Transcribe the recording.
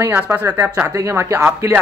वहीं आसपास रहते हैं, आप चाहते हैं कि हम आके आपके लिए।